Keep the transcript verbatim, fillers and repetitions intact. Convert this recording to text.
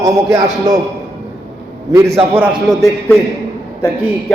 অমুকে আসলো, মীর জাফর আসলো দেখতে, তা কি?